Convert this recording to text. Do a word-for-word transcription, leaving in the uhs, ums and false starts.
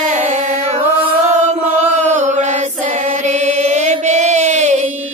ओ मोड़ सरे।